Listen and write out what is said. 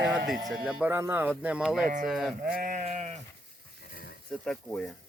Годиться. Для барана одне мале це такое.